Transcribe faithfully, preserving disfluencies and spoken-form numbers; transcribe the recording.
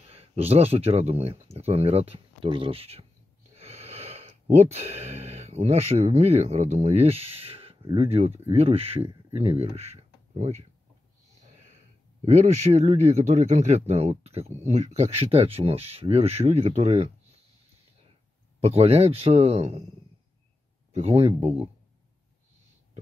Здравствуйте, рады мои. Кто нам не рад, тоже здравствуйте. Вот в нашем мире, рады мои, есть люди вот верующие и неверующие. Понимаете? Верующие люди, которые конкретно, вот как, мы, как считается у нас, верующие люди, которые поклоняются какому-нибудь Богу.